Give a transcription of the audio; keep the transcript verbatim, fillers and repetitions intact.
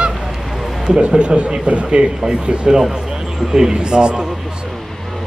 Ty bezpečnostní prvky mají přece jenom určitý význam.